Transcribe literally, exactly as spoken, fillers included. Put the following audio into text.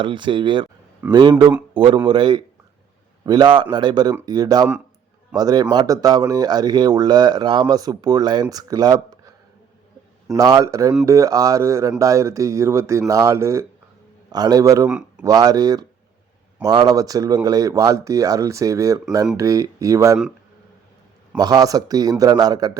அருள் செய்வீர். மீண்டும் ஒரு முறை விழா நடைபெறும் இடம் மதுரை மாட்டுத்தாவணி அருகே உள்ள ராமசுப்பு லயன்ஸ் கிளப். நாள் ரெண்டு ஆறு ரெண்டாயிரத்தி இருபத்தி நாலு. அனைவரும் வாரீர், மாணவ செல்வங்களை வாழ்த்தி அருள் செய்வீர். நன்றி. இவன் மகாசக்தி இந்திரன் அறக்கட்டளை.